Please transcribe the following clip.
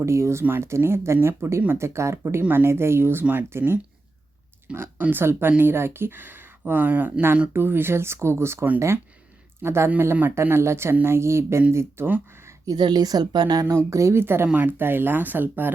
ಪುಡಿ ಯೂಸ್ ಮಾಡ್ತೀನಿ. ಧನಿಯಾ ಪುಡಿ ಮತ್ತು ಖಾರ ಪುಡಿ ಮನೆಯದೇ ಯೂಸ್ ಮಾಡ್ತೀನಿ. ಒಂದು ಸ್ವಲ್ಪ ನೀರು ಹಾಕಿ ನಾನು 2 ವಿಷಲ್ಸ್ ಕೂಗಿಸ್ಕೊಂಡೆ. ಅದಾದಮೇಲೆ ಮಟನೆಲ್ಲ ಚೆನ್ನಾಗಿ ಬೆಂದಿತ್ತು. ಇದರಲ್ಲಿ ಸ್ವಲ್ಪ ನಾನು ಗ್ರೇವಿ ಥರ ಮಾಡ್ತಾಯಿಲ್ಲ, ಸ್ವಲ್ಪ.